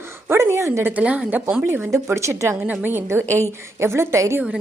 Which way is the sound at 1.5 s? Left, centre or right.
Right.